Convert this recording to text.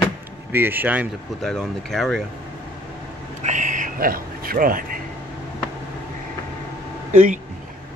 You'd be ashamed to put that on the carrier. Well, that's right. Eaten.